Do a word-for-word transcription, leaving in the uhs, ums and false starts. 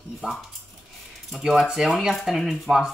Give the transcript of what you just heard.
Kiva. Mut joo, että se on jättänyt nyt vaan.